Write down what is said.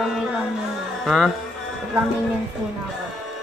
Wait lang minions. Ha? Wait lang, minions muna ako.